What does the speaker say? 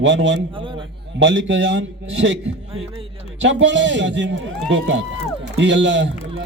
11 ಮಲ್ಲಿಕಯಾನ್ ಶೇಖ್. ಚಪ್ಪಾಳೆ. ಗೋಕಾಕ್. ಈ ಎಲ್ಲ.